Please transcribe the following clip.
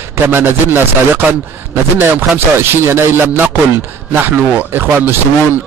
كما نزلنا سابقا. نزلنا يوم 25 يناير، لم نقل نحن إخوان مسلمون.